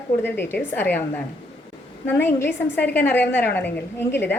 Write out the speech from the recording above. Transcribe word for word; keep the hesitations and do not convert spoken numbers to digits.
കൂടുതൽ ഡീറ്റെയിൽസ് അറിയാവുന്നതാണ്. നന്നായി ഇംഗ്ലീഷ് സംസാരിക്കാൻ അറിയാവുന്നവരാണോ നിങ്ങൾ? എങ്കിലിതാ.